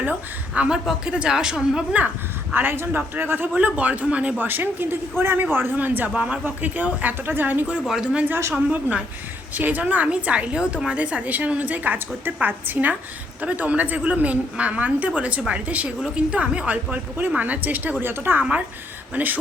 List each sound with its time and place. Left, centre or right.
0.0 s a woman's voice: right
0.7 s a woman's voice: centre
2.5 s speech: right
3.5 s a woman's voice: right
4.4 s a woman's voice: right
7.9 s a woman's voice: centre
9.6 s a woman's voice: right